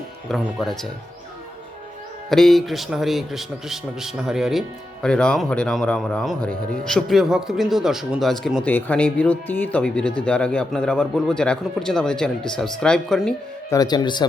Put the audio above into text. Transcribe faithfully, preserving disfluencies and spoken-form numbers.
গ্রহণ করা যায়। হরে কৃষ্ণ হরে কৃষ্ণ কৃষ্ণ কৃষ্ণ হরে হরে, হরে রাম হরে রাম রাম রাম হরে হরে। সুপ্রিয় ভক্তবৃন্দ, দর্শক বন্ধু, আজকের মতো এখানেই বিরতি। তবে বিরতি দেওয়ার আগে আপনাদের আবার বলবো, যারা এখনও পর্যন্ত আমাদের চ্যানেলটি সাবস্ক্রাইব করেনি তারা চ্যানেলটি।